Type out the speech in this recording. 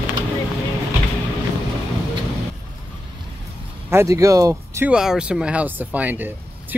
I had to go 2 hours from my house to find it.